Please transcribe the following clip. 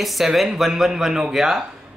7111 हो गया।